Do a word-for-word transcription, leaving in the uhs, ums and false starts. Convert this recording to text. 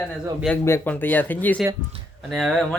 અને જો bag bag પણ તૈયાર થઈ ગઈ છે અને હવે.